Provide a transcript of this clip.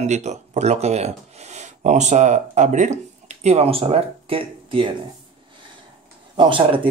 Por lo que veo. Vamos a abrir y vamos a ver qué tiene. Vamos a retirar.